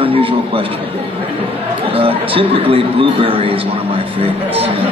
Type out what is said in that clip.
Unusual question. Typically, blueberry is one of my favorites.